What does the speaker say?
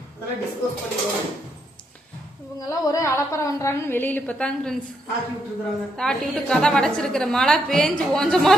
அதெல்லாம் டிஸ்போஸ் பண்ணிடுவாங்க. இவங்கெல்லாம் ஒரே அலப்பறை பண்றாங்கன்னு வெளியில இப்போ தாங்க ஃப்ரெண்ட்ஸ் தாட்டி விட்டுருக்குறாங்க. தாட்டி விட்டு கதை அடைச்சிருக்கிற மழை பேஞ்சு ஓஞ்ச மாதிரி.